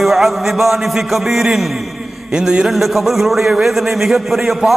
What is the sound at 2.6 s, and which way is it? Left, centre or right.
A man's voice, centre.